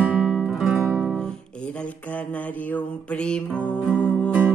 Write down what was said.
Era el canario un primor.